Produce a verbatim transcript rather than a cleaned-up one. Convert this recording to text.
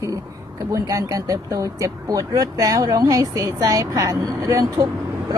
คือกระบวนการการเติบโตเจ็บปวดรวดร้าวร้องไห้เสียใจผ่านเรื่องทุกข์